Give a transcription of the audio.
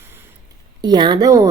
യാദവ.